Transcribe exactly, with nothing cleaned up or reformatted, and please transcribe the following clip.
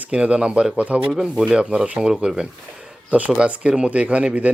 স্ক্রিনে দেওয়া নাম্বারে কথা বলবেন, বলে আপনারা সংগ্রহ করবেন। দর্শক, আজকের মতো এখানে বিদায়।